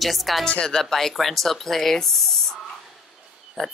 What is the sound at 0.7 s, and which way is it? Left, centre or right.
Speech, centre.